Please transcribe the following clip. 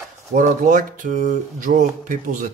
What I'd like to draw people's